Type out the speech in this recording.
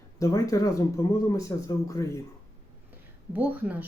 Давайте разом помолимося за Україну. Бог наш.